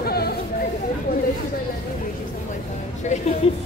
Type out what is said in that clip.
One day she won't let me read you some of my poetry.